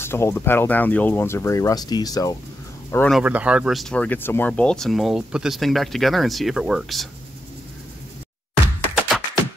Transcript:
To hold the pedal down. The old ones are very rusty, so I'll run over to the hardware store, get some more bolts, and we'll put this thing back together and see if it works.